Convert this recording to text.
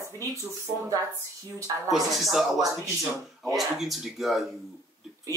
We need to form that huge alliance. Because this is I was speaking to the guy you.